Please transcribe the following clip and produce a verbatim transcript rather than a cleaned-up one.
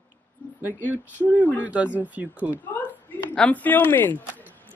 Like, it truly really doesn't feel cold. I'm filming.